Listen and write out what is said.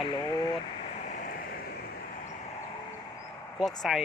โหลด พวกไซ